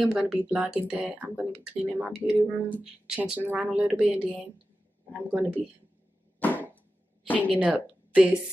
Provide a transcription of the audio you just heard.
I'm going to be vlogging that. I'm going to be cleaning my beauty room, changing around a little bit, and then I'm going to be hanging up this.